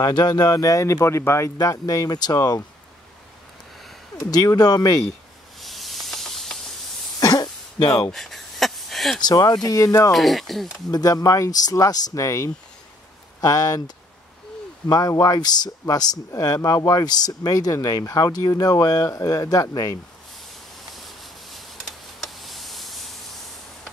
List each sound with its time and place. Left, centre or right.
0.0 s speech: left
4.3 s speech: left
5.6 s hiss: centre
7.2 s cough: left
8.1 s a sound: centre
9.2 s speech: left
10.1 s speech: centre
10.9 s speech: left
20.9 s a sound: centre